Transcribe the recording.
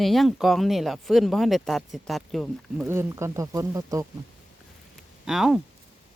นี่ยังกองนี่ล่ะฟืนบ่ทันได้ตัดสิตัดอยู่มื้ออื่นก่อนถ้าฝนบ่ตกนะ เอ้า